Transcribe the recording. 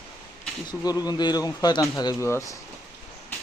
কিছু গরু কিন্তু এরকম শয়তান থাকে ভিউয়ার্স।